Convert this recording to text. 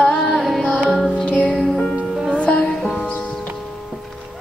I loved you first.